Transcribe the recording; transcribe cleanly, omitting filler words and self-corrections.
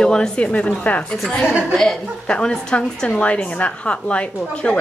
You'll want to see it moving fast. It's not even red. That one is tungsten lighting, and that hot light will kill